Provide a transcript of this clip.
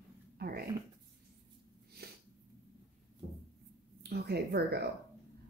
All right. Okay, Virgo.